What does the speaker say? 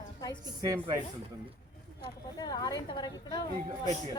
Price? Same price ఉంటుంది. కాకపోతే ఆరేంత వరకు ఇక్కడ పెట్టేయాలి.